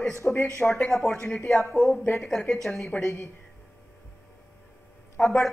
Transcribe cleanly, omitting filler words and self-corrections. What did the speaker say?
इसको भी एक शॉर्टिंग अपॉर्चुनिटी आपको बेट करके चलनी पड़ेगी। अब बढ़ते।